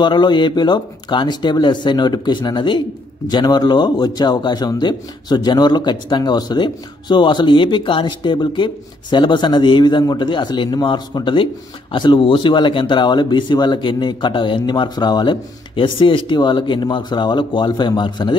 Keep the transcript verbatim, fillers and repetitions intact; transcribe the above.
త్వరలో ఏపీలో constable SI notification అనేది జనవరిలో వచ్చే అవకాశం ఉంది. సో జనవరిలో ఖచ్చితంగా వస్తుంది. సో అసలు ఏపీ కానిస్టేబుల్కి సిలబస్ అనేది ఏ విధంగా ఉంటుంది, అసలు ఎన్ని మార్క్స్ ఉంటుంది, అసలు ఓసీ వాళ్ళకి ఎంత రావాలి, బీసీ వాళ్ళకి ఎన్ని కట ఎన్ని మార్క్స్ రావాలి, ఎస్సీ ఎస్టీ వాళ్ళకి ఎన్ని మార్క్స్ రావాలి, క్వాలిఫై మార్క్స్ అనేది.